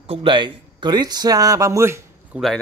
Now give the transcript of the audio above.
Cục đẩy Chris CA30. Cục đẩy.